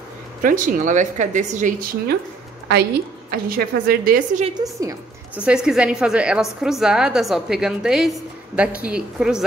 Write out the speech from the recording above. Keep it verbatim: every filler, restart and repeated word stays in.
Prontinho, ela vai ficar desse jeitinho. Aí, a gente vai fazer desse jeito assim, ó. Se vocês quiserem fazer elas cruzadas, ó, pegando desde daqui cruzado.